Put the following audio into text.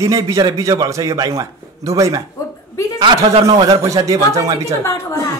दिनै बिचरा बिजोग भएको छ यो भाइ उहाँ दुबईमा। 8,000 9,000 पैसा दिए भन्छ उहाँ बिचरा।